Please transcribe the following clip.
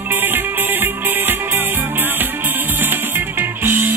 (no speech)